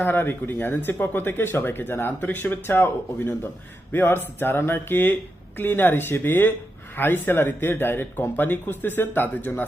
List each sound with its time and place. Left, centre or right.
0.0 s speech: left